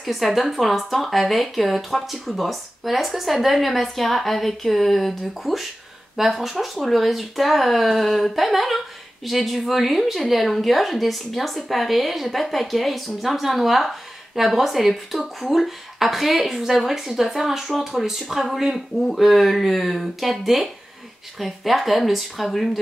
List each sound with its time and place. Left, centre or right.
0.0 s speech: centre